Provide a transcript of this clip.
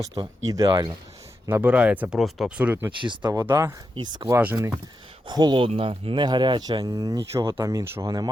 Просто ідеально. Набирається просто абсолютно чиста вода із скважини. Холодна, не гаряча, нічого там іншого немає.